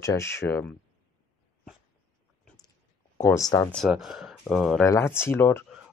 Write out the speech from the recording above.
Aceeași constanță relațiilor.